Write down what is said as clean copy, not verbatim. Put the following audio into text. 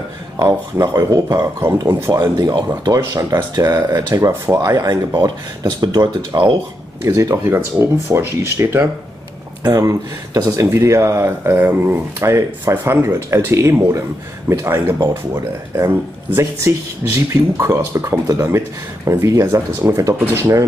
Auch nach Europa kommt und vor allen Dingen auch nach Deutschland. Da ist der Tegra 4i eingebaut. Das bedeutet auch, ihr seht auch hier ganz oben, 4G steht da, dass das Nvidia i500 LTE Modem mit eingebaut wurde. 60 GPU-Cores bekommt er damit. Und Nvidia sagt, das ist ungefähr doppelt so schnell.